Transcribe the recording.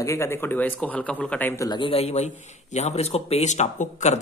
लगेगा। देखो डिवाइस को हल्का फुल्का टाइम तो लगेगा ही भाई। यहाँ पर इसको पेस्ट आपको कर।